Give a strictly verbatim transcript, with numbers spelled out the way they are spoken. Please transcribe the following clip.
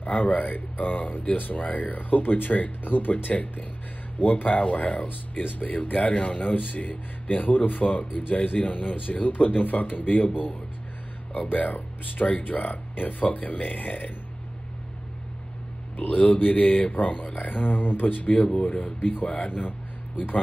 All right, um, this one right here. Who protect? Who protecting? What powerhouse is? If Gotti don't know shit, then who the fuck? If Jay-Z don't know shit, who put them fucking billboards about Straight Drop in fucking Manhattan? Little bit of promo, like, huh, I'm gonna put your billboard up. Be quiet. I know. We promise.